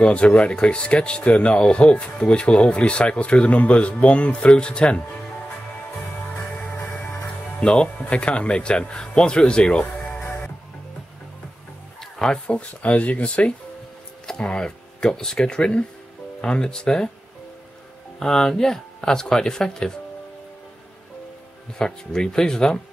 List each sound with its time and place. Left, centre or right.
0.0 s speech: left
6.5 s music: left
7.6 s speech: centre
12.0 s a sound: centre
12.4 s speech: left
18.2 s speech: centre
21.7 s speech: centre